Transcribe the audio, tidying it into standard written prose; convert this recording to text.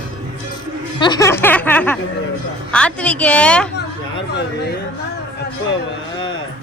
ஆத்விக்கு. யாருப்பா அது? அப்பாவா?